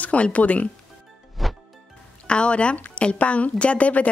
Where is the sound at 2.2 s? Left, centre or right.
Left.